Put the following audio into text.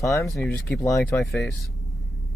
Times, and you just keep lying to my face.